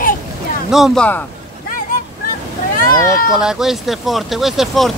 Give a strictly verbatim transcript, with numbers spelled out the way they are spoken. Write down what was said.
Non va. Eccola, questa è forte, questa è forte.